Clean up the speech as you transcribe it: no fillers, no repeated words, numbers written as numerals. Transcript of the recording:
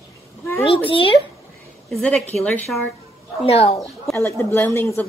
Wow, Me too. Is it a killer shark? No. I like the blendings of